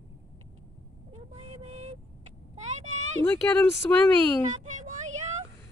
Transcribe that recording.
Look at him swimming.